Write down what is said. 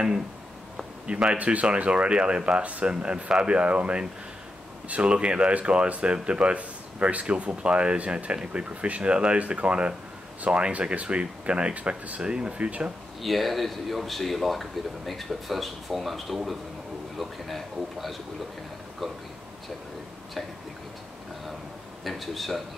And you've made two signings already, Ali Abbas and Fabio. I mean, sort of looking at those guys, they're both very skillful players, you know, technically proficient. Are those the kind of signings I guess we're going to expect to see in the future? Yeah, obviously you like a bit of a mix, but first and foremost, all of them that we're looking at, all players that we're looking at, have got to be technically good. Them two certainly.